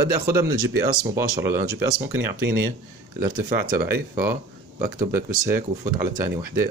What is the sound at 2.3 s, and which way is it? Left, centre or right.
Speech, right.